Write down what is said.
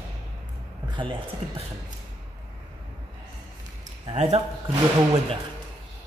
نخليها حتى كتدخل، عاد كنلوحو هو لداخل.